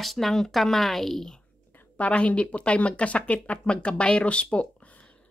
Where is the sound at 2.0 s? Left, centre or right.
Left.